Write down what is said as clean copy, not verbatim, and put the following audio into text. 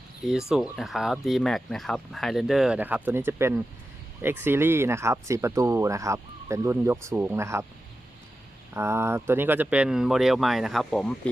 Isuzu นะครับ D-Max นะครับ Highlander นะครับ ตัวนี้จะเป็น X Series นะครับ 4 ประตูนะครับ เป็นรุ่นยกสูงนะครับ ตัวนี้ก็จะเป็นโมเดลใหม่นะครับผมปี